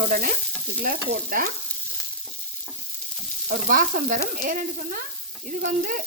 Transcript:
உடனே இதுக்குள்ள போட்டால் ஒரு வாசம் வரும். ஏன்னு சொன்னால் இது வந்து